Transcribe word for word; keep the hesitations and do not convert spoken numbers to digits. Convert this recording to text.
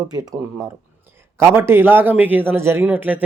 పెట్టుకుంటున్నారు. కాబట్టి ఇలాగ మీకు ఏదైనా జరిగినట్లయితే.